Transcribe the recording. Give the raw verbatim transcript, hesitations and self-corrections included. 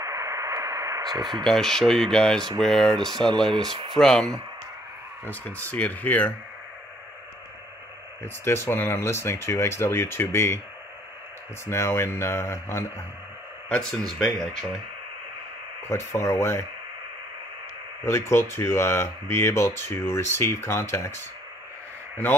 So if you guys show you guys where the satellite is from, you guys can see it here. It's this one that I'm listening to, X W two B. It's now in uh, on Hudson's Bay, actually, quite far away. Really cool to uh, be able to receive contacts. And all.